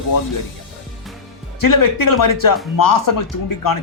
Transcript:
പോകാമെന്ന് വിചാരിക്കാം. ചില വ്യക്തികൾ മരിച്ച മാസങ്ങൾ ചൂണ്ടിക്കാണിച്ച്.